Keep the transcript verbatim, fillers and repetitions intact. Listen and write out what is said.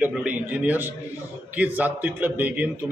W D engineers की जाता तितले बेगीन तुमी.